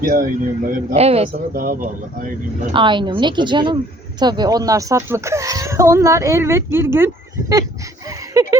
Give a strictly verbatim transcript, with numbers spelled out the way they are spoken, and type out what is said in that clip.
Bir aynıyumlar. Evet. Hatta Evet. sana daha bağlı. Aynıyumlar. Aynı. Ne ki canım? Tabii onlar satlık. Onlar elbet bir gün.